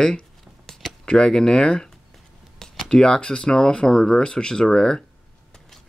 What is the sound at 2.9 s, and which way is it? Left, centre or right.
Speech, centre.